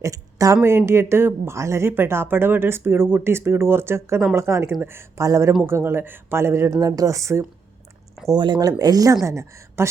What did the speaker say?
എത്താൻ വേണ്ടിയിട്ട് വളരെ പെടാപ്പെട സ്പീഡ് കൂട്ടി സ്പീഡ് കുറച്ചൊക്കെ നമ്മൾ കാണിക്കുന്നത്. പലവരുടെ മുഖങ്ങൾ, പലവരിടുന്ന ഡ്രസ്സ്, കോലങ്ങളും എല്ലാം തന്നെ.